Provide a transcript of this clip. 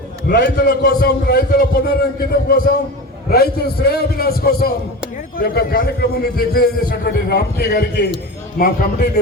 రైతుల కోసం, రైతుల పునరంకితం కోసం, రైతు శ్రేయాభిలాష కోసం ఈ యొక్క కార్యక్రమాన్ని దిగ్విజయం చేసినటువంటి రామ్కీ గారికి మా కమిటీ.